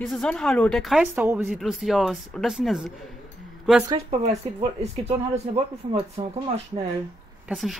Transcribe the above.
Hier ist der Sonnenhalo, der Kreis da oben sieht lustig aus. Und das sind ja. Du hast recht, Papa, es gibt Sonnenhalos in der Wolkenformation. Guck mal schnell. Das sind